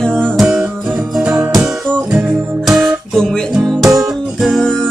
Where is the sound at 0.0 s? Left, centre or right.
Centre.